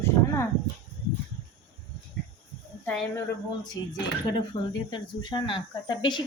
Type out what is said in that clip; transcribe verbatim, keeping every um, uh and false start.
না, তাই আমি ওরা বলছি যে কটা ফুল দিয়ে তার জুসা না, তা বেশি।